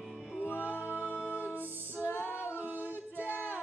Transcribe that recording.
Won't slow down.